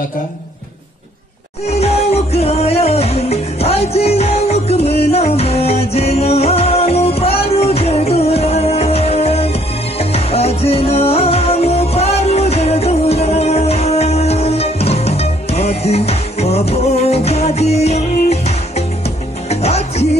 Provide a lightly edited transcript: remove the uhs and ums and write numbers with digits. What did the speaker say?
Ka.